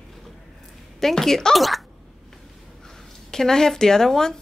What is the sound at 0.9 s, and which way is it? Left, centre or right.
Speech, centre.